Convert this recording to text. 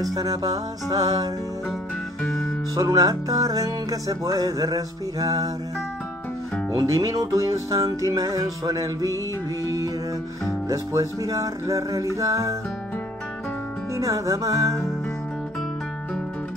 Están a pasar, solo una tarde en que se puede respirar, un diminuto instante inmenso en el vivir, después mirar la realidad y nada más.